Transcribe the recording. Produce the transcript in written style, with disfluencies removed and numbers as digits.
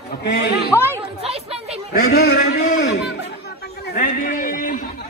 Okay. Hoy! So expensive. Ready, ready. Ready.